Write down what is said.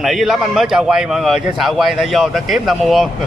Nỉ lắm anh mới cho quay mọi người, chứ sợ quay người ta vô người ta kiếm người ta mua.